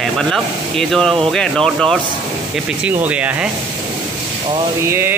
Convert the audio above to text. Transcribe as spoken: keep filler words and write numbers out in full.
मतलब ये जो हो गया डॉट डॉट्स, ये पिचिंग हो गया है। और ये।